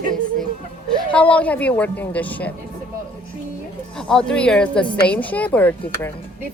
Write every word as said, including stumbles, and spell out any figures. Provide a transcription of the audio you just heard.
I see. How long have you worked in the ship? It's about three years. Oh, three years. The same ship or different?